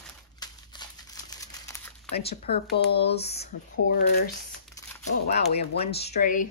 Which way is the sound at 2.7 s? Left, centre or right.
Left.